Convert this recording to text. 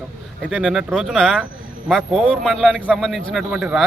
అయితే నిన్నటి రోజున మా కోవూరు మండలానికి సంబంధించినటువంటి